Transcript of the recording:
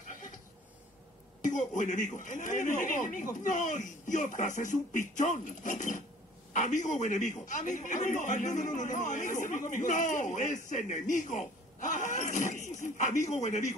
¿Amigo o enemigo? ¡Enemigo! ¡No, idiotas! ¡Es un pichón! ¿Amigo o enemigo? ¡Amigo! ¡Amigo! No, amigo. No, es enemigo. ¿Amigo o enemigo?